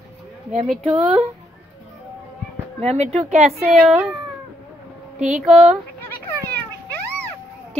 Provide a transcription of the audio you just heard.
मियाँ मिट्ठू, मियाँ मिट्ठू, कैसे हो? ठीक हो?